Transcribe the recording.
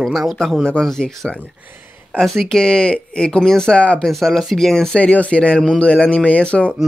Astronautas o una cosa así extraña. Así que comienza a pensarlo así bien en serio, si eres del mundo del anime y eso.